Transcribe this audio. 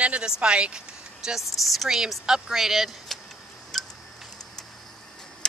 End of this bike just screams upgraded.